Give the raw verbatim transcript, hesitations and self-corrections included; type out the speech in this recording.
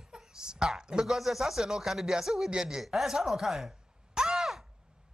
Ah, because ɛsɛ sɛ no ɔka no deɛ, asɛ wei deɛ deɛ. Ɛyɛ saa na ɔka yɛ. Ah.